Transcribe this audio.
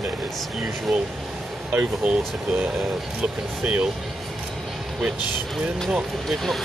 Its usual overhaul to the look and feel, which we've not.